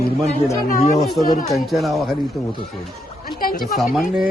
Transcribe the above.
निर्माण केलं आणि ही अवस्था जर त्यांच्या नावाखाली इथं होत असेल तर सामान्य.